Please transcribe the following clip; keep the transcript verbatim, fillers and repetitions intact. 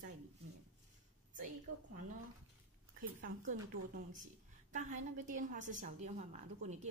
在里面。这一个款呢，可以放更多东西。刚才那个电话是小电话嘛，如果你电。